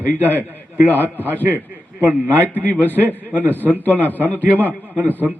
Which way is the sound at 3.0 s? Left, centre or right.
Left.